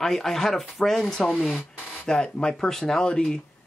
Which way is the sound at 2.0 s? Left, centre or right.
Centre.